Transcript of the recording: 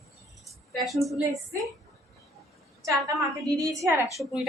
Ration তুলে এসেছি, চালটা মাকে দিয়ে দিয়েছি আর 120।